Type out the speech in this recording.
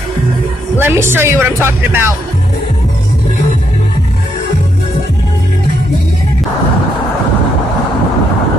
Let me show you what I'm talking about.